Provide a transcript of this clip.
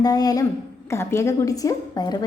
എന്തായാലും കാപ്പിയൊക്കെ കുടിച്ച് വയറ്.